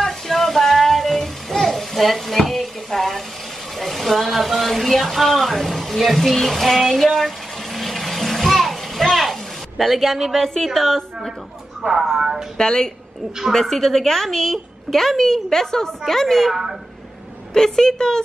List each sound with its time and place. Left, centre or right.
0.0 s child singing: centre
3.8 s speech: centre
12.2 s speech: centre
12.5 s a woman's voice: centre
13.5 s a woman's voice: centre
17.6 s a woman's voice: centre